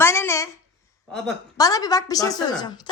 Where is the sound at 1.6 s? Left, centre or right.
Centre.